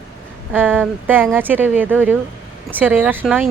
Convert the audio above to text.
തേങ്ങ ചിരവിയത് ഒരു ചെറിയ കഷ്ണം.